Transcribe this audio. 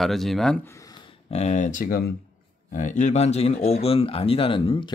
다르지만 지금 일반적인 옥은 아니라는.